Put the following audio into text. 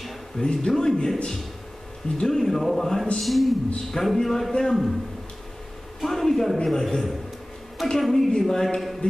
But he's doing it. He's doing it all behind the scenes. Got to be like them. Why do we got to be like them? Why can't we be like the